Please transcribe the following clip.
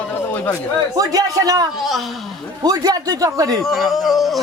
উঠে আসে না, উঠে তুই চপ করি।